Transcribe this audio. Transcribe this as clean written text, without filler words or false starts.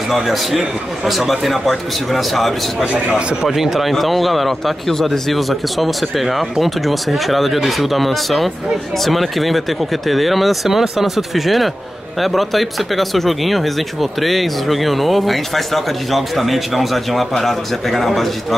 9 às 5, é só bater na porta que o segurança abre e vocês podem entrar. Você pode entrar então, galera, ó, tá aqui os adesivos aqui, é só você pegar, ponto de você retirada de adesivo da mansão. Semana que vem vai ter coqueteleira, mas a semana está na Santa Efigênia, né, brota aí pra você pegar seu joguinho, Resident Evil 3, o joguinho novo. A gente faz troca de jogos também, tiver um usadinho lá parado, quiser pegar na base de troca.